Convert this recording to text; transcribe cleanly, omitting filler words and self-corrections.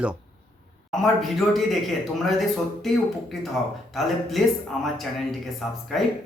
আমার ভিডিওটি দেখে তোমরা যদি সত্যিই উপকৃত হও, তাহলে প্লিজ আমার চ্যানেলটিকে সাবস্ক্রাইব।